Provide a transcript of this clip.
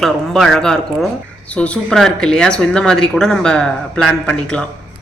ரொம்ப அழகாக இருக்கும். ஸோ சூப்பராக இருக்கு இல்லையா? ஸோ இந்த மாதிரி கூட நம்ம பிளான் பண்ணிக்கலாம்.